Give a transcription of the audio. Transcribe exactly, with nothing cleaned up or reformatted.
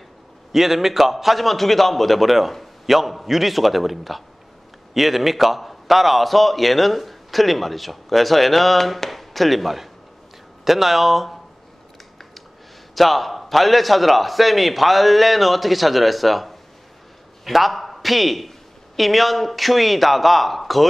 이해됩니까? 하지만 두 개 다 하면 뭐 돼버려요? 영, 유리수가 돼버립니다. 이해됩니까? 따라서 얘는 틀린 말이죠. 그래서 얘는 틀린 말. 됐나요? 자, 반례 찾으라. 쌤이 반례는 어떻게 찾으라 했어요? not P이면 Q이다가.